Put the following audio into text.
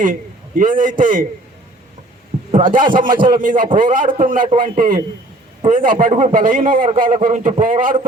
ఏదైతే ప్రజా సమస్యల మీద పోరాడుతున్నటువంటి పేద బడుగు బలహీన వర్గాల గురించి పోరాడుతు.